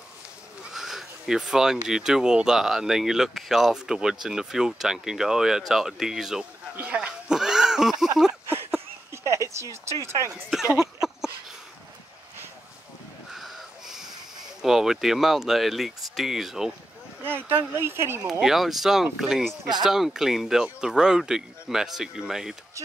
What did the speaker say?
You find you do all that and then you look afterwards in the fuel tank and go, oh yeah, it's out of diesel. Yeah. Yeah, it's used 2 tanks to get it. Well, with the amount that it leaks diesel. Yeah, it don't leak anymore. Yeah, it's still clean. You still haven't cleaned up the road mess that you made.